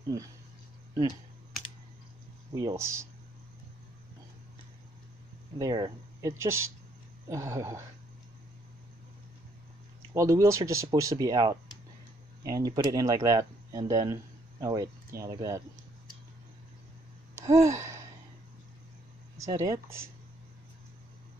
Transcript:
Wheels. There. It just... Well, the wheels are just supposed to be out, and you put it in like that, and then, oh wait, yeah, like that. Is that it?